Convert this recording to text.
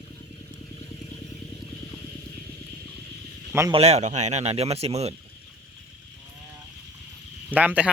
มันบ่แล้วดอกไฮ่นั่นน่ะ เดี๋ยวมันสิมืด ดำแต่